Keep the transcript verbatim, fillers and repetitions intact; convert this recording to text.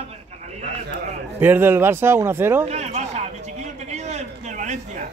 Pierde el Barça uno a cero. El Barça, mi chiquillo el pequeño del, del Valencia.